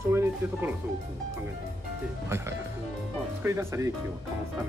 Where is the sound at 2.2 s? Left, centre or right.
Centre.